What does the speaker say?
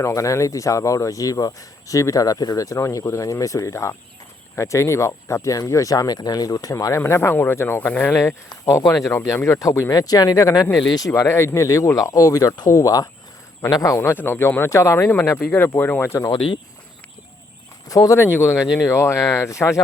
ကျွန်တော်ဂဏန်းလေးတိချာပေါက်တော့ရေးပြီးထားတာဖြစ်တဲ့အတွက်ကျွန်တော်ညီကိုသူငယ်ချင်းမိတ်ဆွေတွေဒါအဲကျင်းနေပေါက်ဒါပြန်ပြီးတော့ရမယ်ဂဏန်းလေးလို့ထင်ပါတယ်မနက်ဖြန်ကိုတော့ကျွန်တော်ဂဏန်းလဲအော်ကောနဲ့ကျွန်တော်ပြန်ပြီးတော့ထုတ်ပေးမယ်ကြံနေတဲ့ဂဏန်းနှစ်လေးရှိပါတယ်အဲ့နှစ်လေးကိုလာအော်ပြီးတော့ထိုးပါမနက်ဖြန်ကိုနော်ကျွန်တော်ပြောမယ်နော်ကြာသပတေးနေ့မနက်ပြီးခဲ့တဲ့ပွဲတုန်းကကျွန်တော်ဒီဖုန်းဆက်တဲ့ညီကိုသူငယ်ချင်းတွေရောအဲတခြားခြား။